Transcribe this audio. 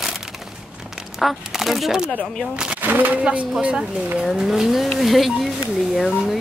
Ja, de kör. Kan du hålla dem? Jag har Nu är det jul igen och nu är det jul igen och